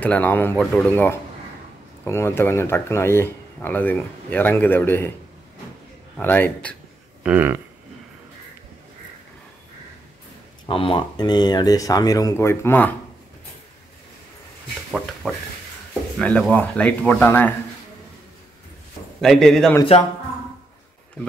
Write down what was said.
நாமம் போட்டு விடுங்கோ. குங்குமத்தை கொஞ்சம் டக்குன்னு வை, அல்லது இறங்குது அப்படியே. ரைட். ஆமாம், இனி அப்படியே சாமி ரூமுக்கு வைப்போமா? போட்டு போட்டு மெல்ல போ. லைட் போட்டானே, லைட் எரியுதா மனுஷா? இப்போ.